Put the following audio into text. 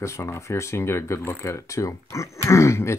This one off here so you can get a good look at it too.